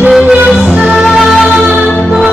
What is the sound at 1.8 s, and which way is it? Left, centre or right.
Music, left.